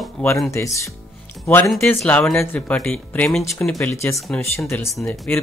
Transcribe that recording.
వరుణ్ తేజ్. వరుణ్ తేజ్, లావణ్య త్రిపాఠి ప్రేమించుకుని పెళ్లి చేసుకున్న విషయం తెలిసిందే. వీరి